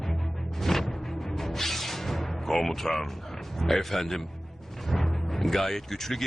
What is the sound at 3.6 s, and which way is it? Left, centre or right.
Speech, centre.